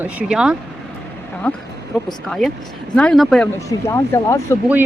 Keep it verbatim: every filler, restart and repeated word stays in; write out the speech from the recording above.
Що я так, пропускає. Знаю напевно, що я взяла з собою.